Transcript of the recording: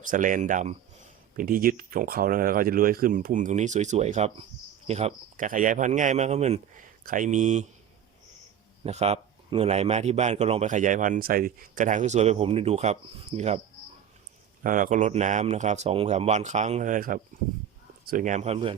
สแลนดำเป็นที่ยึดของเขานะครับแล้วเขาจะเลื้อยขึ้นพุ่มตรงนี้สวยๆครับนี่ครับการขยายพันธุ์ง่ายมากครับเพื่อนใครมี นะครับเมื่อไหร่มาที่บ้านก็ลองไปขยายพันธุ์ใส่กระถางสวยๆไปผมดูครับนี่ครับ แล้วเราก็รดน้ำนะครับ2-3 วันครั้งเลยครับ สวยงามครับเพื่อน